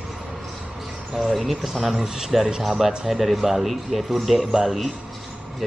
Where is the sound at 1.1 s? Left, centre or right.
Centre.